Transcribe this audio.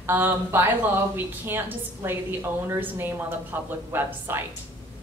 By law, we can't display the owner's name on the public website.